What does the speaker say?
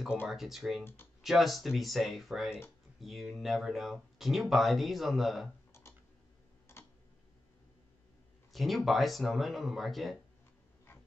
Market screen just to be safe, right? You never know. Can you buy these on the... Can you buy snowmen on the market?